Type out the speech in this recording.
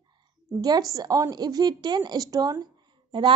Gates on every 10 stone.